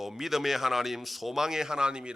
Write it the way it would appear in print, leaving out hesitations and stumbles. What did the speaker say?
믿음의 하나님, 소망의 하나님이라.